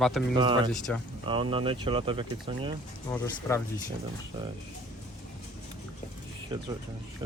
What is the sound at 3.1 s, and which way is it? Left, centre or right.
Speech, centre.